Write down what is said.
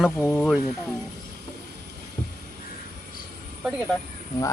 പൂ കഴിഞ്ഞിട്ട്. പഠിക്കട്ടെ.